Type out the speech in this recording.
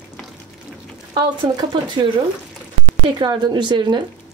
Altını kapatıyorum. Tekrardan üzerine.